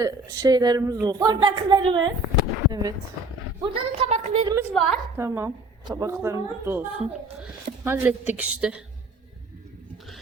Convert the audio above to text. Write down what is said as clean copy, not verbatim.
Şeylerimiz olsun. Bardaklarımız. Evet. Burada da tabaklarımız var. Tamam. Tabaklarım burada olsun. Hallettik işte.